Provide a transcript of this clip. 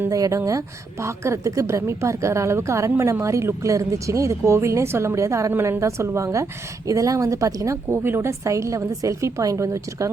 இடங்க. பார்க்குறதுக்கு பிரமிப்பாக இருக்கிற அளவுக்கு அரண்மனை மாதிரி லுக்கில் இருந்துச்சுங்க. இது கோவில்னே சொல்ல முடியாது, அரண்மனைன்னு தான் சொல்லுவாங்க. இதெல்லாம் வந்து பார்த்திங்கன்னா கோவிலோட சைடில் வந்து செல்ஃபி பாயிண்ட் வந்து வச்சுருக்காங்க.